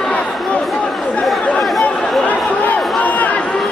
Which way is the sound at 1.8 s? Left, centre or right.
Centre.